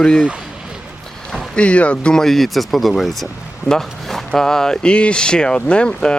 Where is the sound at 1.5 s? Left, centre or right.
Left.